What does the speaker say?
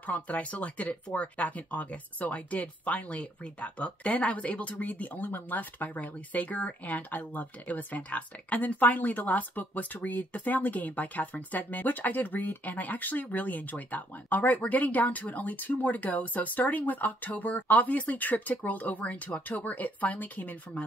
Prompt that I selected it for back in August. So I did finally read that book. Then I was able to read The Only One Left by Riley Sager, and I loved it. It was fantastic. And then finally, the last book was to read The Family Game by Catherine Steadman, which I did read, and I actually really enjoyed that one. All right, we're getting down to it, only two more to go. So starting with October, obviously Triptych rolled over into October. It finally came in from my